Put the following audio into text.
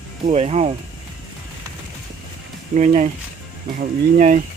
กล้วยเฮา หน่วยใหญ่นะครับหวีใหญ่